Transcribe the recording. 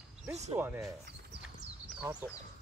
ベストはね、カート。